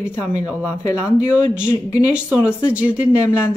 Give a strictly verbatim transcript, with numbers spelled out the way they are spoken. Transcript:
Vitamini olan falan diyor. Güneş sonrası cildi nemlendirir.